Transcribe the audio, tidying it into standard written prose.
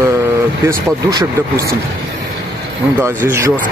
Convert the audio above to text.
Без подушек, допустим. Ну да, здесь жестко.